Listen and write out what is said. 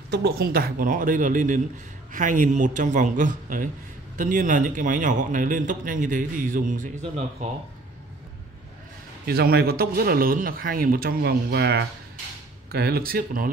Tốc độ không tải của nó ở đây là lên đến 2100 vòng cơ. Đấy. Tất nhiên là những cái máy nhỏ gọn này lên tốc nhanh như thế thì dùng sẽ rất là khó. Thì dòng này có tốc rất là lớn là 2100 vòng và cái lực siết của nó.